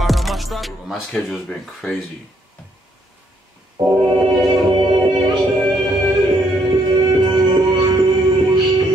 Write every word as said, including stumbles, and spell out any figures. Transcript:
My schedule's been crazy.